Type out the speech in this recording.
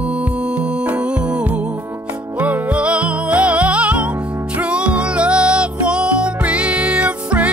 Oh, oh, oh. True love won't be afraid.